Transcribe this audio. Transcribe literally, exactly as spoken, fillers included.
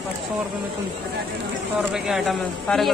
सौ रुपये में तुम सौ रुपये के आइटम है सारे।